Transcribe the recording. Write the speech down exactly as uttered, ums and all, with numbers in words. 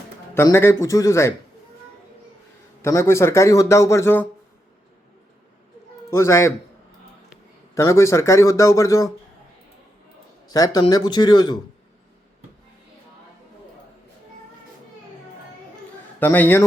તમને કંઈ પૂછું છું સાહેબ, તમે કોઈ સરકારી હોદ્દા ઉપર છો? ઓ સાહેબ, તમે કોઈ સરકારી હોદ્દા ઉપર છો? સાહેબ, તમને પૂછી રહ્યો છું. તમે અહીંયાનું.